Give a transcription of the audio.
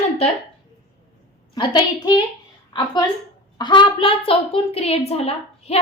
नंतर आता इथे आपण हा आपला चौकोन क्रिएट झाला. हे.